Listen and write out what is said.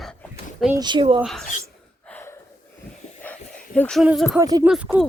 Ну нічого. Якщо не захватять Москву.